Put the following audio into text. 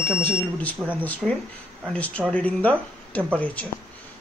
Message will be displayed on the screen and you start reading the temperature.